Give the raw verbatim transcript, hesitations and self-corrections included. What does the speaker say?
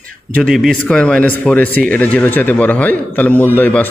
যদি B square minus four AC এটা zero চাইতে বড় হয়, তাহলে মূলদ্বয়।